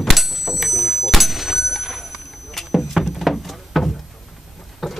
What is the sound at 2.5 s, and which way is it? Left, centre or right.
Vehicle, centre.